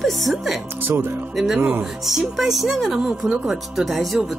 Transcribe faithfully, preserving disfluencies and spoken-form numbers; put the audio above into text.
配すんなよ。そうだよ。でも、でも、うん、心配しながらもこの子はきっと大丈夫。